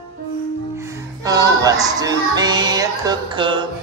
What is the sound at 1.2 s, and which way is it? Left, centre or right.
Music, centre.